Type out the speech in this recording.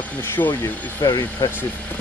I can assure you is very impressive.